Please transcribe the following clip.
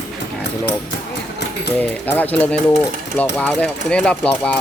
โฉลบ โอเคแล้วก็โฉลบในรูปลอกวาล์วด้วยครับตัวนี้เราปลอกวาล์ว